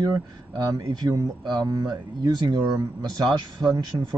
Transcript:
If you're using your massage function, for